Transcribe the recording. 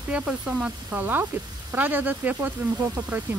Priepuolį palaukit, pradedat kvėpuot Vim Hofo pratimą.